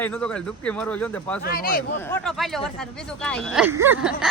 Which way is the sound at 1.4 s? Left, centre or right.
Left.